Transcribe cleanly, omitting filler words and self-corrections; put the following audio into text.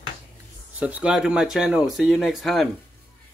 Subscribe to my channel. See you next time.